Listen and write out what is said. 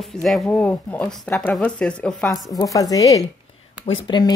Fizer, eu vou mostrar pra vocês. Vou fazer ele, vou espremer.